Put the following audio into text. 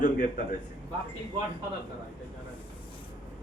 জন গ্রেপ্তার হয়েছে। বাপ্পির গডফাদার কারা, এটা জানা গেছে?